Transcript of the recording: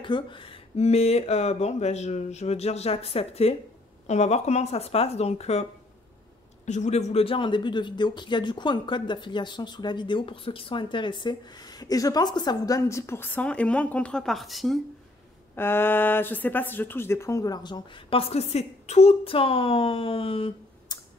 Eux. Mais bon, ben, je veux dire, j'ai accepté. On va voir comment ça se passe. Donc, je voulais vous le dire en début de vidéo qu'il y a du coup un code d'affiliation sous la vidéo pour ceux qui sont intéressés. Et je pense que ça vous donne 10%. Et moi, en contrepartie, je sais pas si je touche des points ou de l'argent. Parce que c'est tout en.